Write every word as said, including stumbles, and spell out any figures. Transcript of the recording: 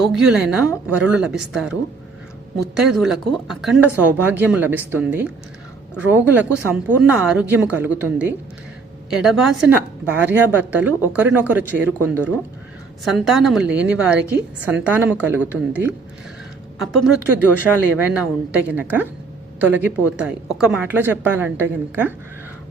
యోగ్యులైన వరులు లభిస్తారు. ముత్తైదువులకు అఖండ సౌభాగ్యము లభిస్తుంది. రోగులకు సంపూర్ణ ఆరోగ్యము కలుగుతుంది. ఎడబాసిన భార్యాభర్తలు ఒకరినొకరు చేరుకొందురు. సంతానము లేని వారికి సంతానము కలుగుతుంది. అపమృత్యు దోషాలు ఏవైనా ఉంటే గనక తొలగిపోతాయి. ఒక మాటలో చెప్పాలంటే గనక.